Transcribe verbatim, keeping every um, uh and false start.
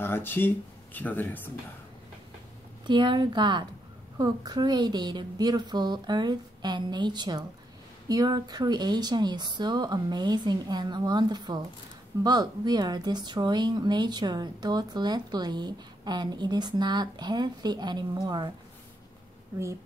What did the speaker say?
다 같이 기도드리겠습니다. Dear God, who created beautiful earth and nature, your creation is so amazing and wonderful. But we are destroying nature thoughtlessly and it is not healthy anymore. We